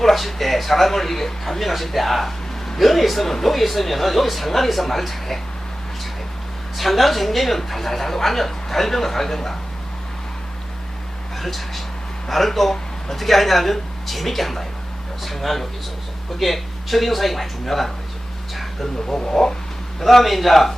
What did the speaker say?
하실 때 사람을 이렇게 감명하실 때, 아, 여기 있으면 여기 상관이 있으면 말을 잘해. 말 잘해. 상관 생기면 달달달 완전 달병가 달병가. 말을 잘하셔. 말을 또 어떻게 하냐면 재밌게 한다 이거. 상관이 이렇게 있어서 그게 첫인상이 많이 중요하다는 거죠. 자, 그런 걸 보고 그 다음에 이제.